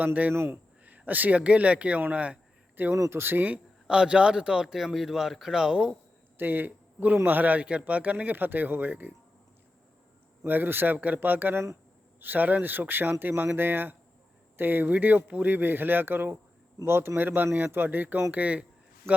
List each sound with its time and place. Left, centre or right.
0.0 s speech: right
0.3 s speech: right
0.9 s speech: right
2.9 s speech: right
3.4 s a man's voice: centre
6.3 s speech: right
10.4 s speech: right
19.1 s speech: right